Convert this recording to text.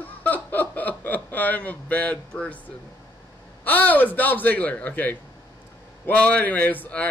I'm a bad person. Oh, it's Dolph Ziggler. Okay. Well, anyways, all